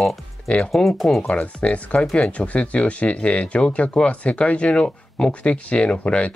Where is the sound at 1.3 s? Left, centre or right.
Left.